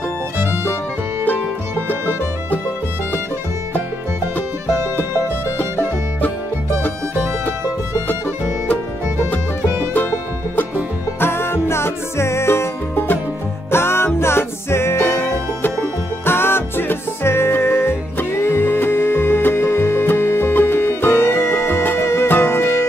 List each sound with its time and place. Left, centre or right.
11.1 s music: left